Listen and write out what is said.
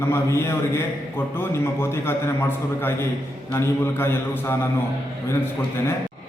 ನಮ್ಮ VA ಅವರಿಗೆ ಕೊಟ್ಟು ನಿಮ್ಮ ಪೌತಿ ಖಾತೆನ ಮಾಡಿಸ್ಕೋಬೇಕಾಗಿ ನಾನು ಈ ಮೂಲಕ ಎಲ್ಲರೂ ಸಹ ನಾನು ವಿನಂತಿಸ್ಕೊಳ್ತೇನೆ.